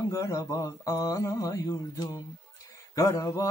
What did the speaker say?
Qarabağ ana yurdum. Qarabağ.